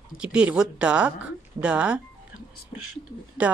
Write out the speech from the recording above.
Теперь вот так, да.